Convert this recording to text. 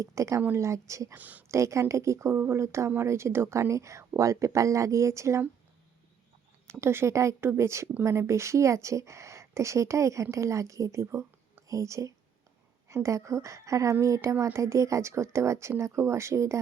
দেখতে কেমন লাগছে। তো এখানটা কী করবো বলো তো, আমার ওই যে দোকানে ওয়ালপেপার লাগিয়েছিলাম, তো সেটা একটু বেশি মানে বেশি আছে, তো সেটা এখানটায় লাগিয়ে দিব। এই যে দেখো, আর আমি এটা মাথায় দিয়ে কাজ করতে পারছি না, খুব অসুবিধা।